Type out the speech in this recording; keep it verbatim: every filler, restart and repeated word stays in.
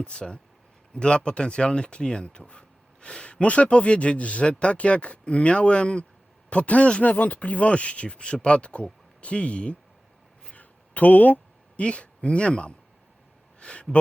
Dla potencjalnych klientów. Muszę powiedzieć, że tak jak miałem potężne wątpliwości w przypadku Kii, tu ich nie mam. Bo